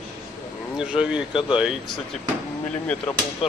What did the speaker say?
Нержавейка, да, и, кстати, миллиметра полтора.